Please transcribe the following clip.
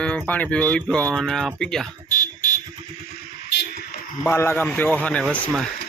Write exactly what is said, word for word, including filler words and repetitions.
પાણી પીવા ઊભ્યો અને આ પી ગયા બાલા ગામથી ઓહાને વસમાં.